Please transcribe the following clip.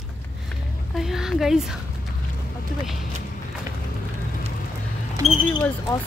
Aya guys, movie was awesome.